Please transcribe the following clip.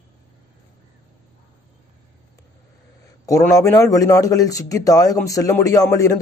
கொரோனாவினால் வெளிநாடுகளில் சிக்கி தாயகம் செல்ல முடியாமல் இருந்த